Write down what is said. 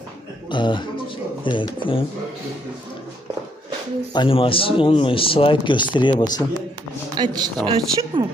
Ah, bir dakika. Animasyon mu? Slide gösteriye basın. Açık mı?